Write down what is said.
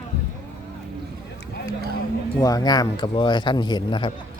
งัวงามกับบ่ท่านเห็นนะครับ